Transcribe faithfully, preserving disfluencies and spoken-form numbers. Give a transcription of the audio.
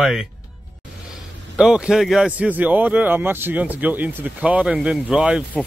Okay guys, here's the order. I'm actually going to go into the car and then drive for